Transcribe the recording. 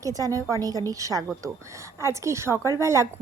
জানাই অনেক অনেক স্বাগত। আজকে সকালবেলা।